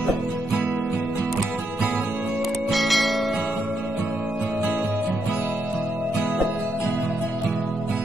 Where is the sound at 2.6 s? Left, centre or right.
Centre.